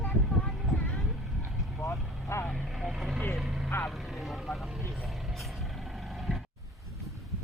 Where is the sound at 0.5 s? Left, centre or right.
Centre.